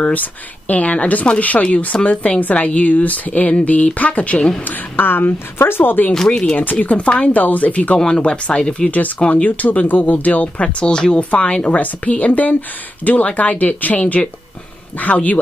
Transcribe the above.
And I just wanted to show you some of the things that I used in the packaging. First of all, the ingredients. You can find those if you go on the website. If you just go on YouTube and Google dill pretzels, you will find a recipe. And then do like I did, change it how you